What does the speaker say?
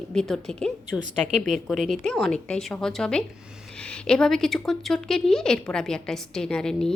ভিতর থেকে জুসটাকে বের করে নিতে অনেকটাই সহজ হবে। এভাবে কিছুক্ষণ চটকে নিয়ে এরপর আমি একটা স্ট্রেনারে নিয়ে।